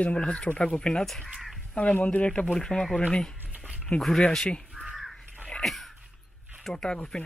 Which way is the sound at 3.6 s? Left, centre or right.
Centre.